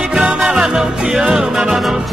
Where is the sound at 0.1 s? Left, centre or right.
Centre.